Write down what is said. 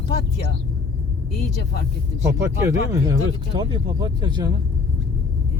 Papatya. İyice fark ettim şimdi. Papatya değil mi? Evet. Tabii. Tabii papatya canım.